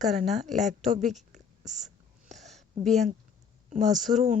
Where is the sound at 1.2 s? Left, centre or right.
Right.